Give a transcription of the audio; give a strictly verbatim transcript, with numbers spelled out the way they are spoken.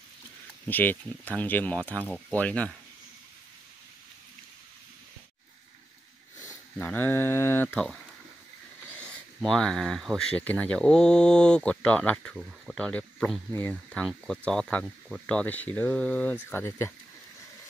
Dê thằng dê mỏ thằng hộp qua đi nè. Nó nó thổ mỏ à hồ sơ cái này giờ ô của trọ đặt thủ của trọ liếp plong như thằng của chó thằng của trọ thì xí lơ cả thế.